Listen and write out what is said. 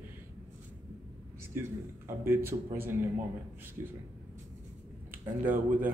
Excuse me, a bit too present in the moment. Excuse me. And with the